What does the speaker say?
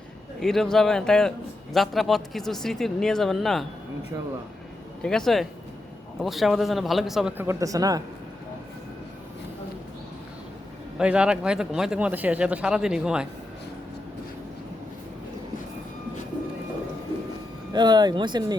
Europe যাবেন, তাই যাত্রাপথ কিছু স্মৃতি নিয়ে যাবেন না? ইনশাল্লাহ। ঠিক আছে, অবশ্যই আমাদের জন্য ভালো কিছু অপেক্ষা করতেছে না? ওই আর এক ভাই তো ঘুমাইতে ঘুমাইতে শেষ, এত সারাদিনই ঘুমায়। এ ভাই ঘুমাইছেন নি?